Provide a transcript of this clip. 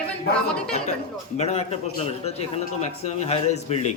আমাদেরটা 11 floor. Madam, একটা প্রশ্ন আছে, সেটা হচ্ছে এখানে তো ম্যাক্সিমামই high rise building.